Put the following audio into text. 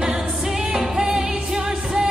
Emancipate yourself.